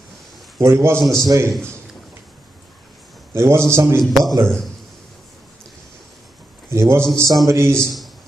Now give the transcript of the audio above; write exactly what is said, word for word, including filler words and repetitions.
Where he wasn't a slave. He wasn't somebody's butler. And he wasn't somebody's